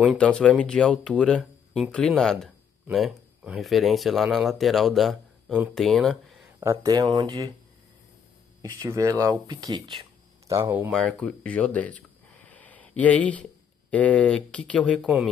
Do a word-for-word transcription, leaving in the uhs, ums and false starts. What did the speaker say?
Ou então você vai medir a altura inclinada, né? Com referência lá na lateral da antena até onde estiver lá o piquete, tá? Ou o marco geodésico. E aí, é, que que eu recomendo?